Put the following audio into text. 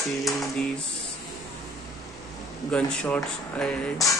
Receiving these gunshots, I